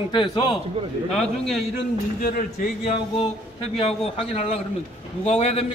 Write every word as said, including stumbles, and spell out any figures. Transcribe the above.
상태에서 나중에 이런 문제를 제기하고 협의하고 확인하려고 그러면 누가 해야 됩니까?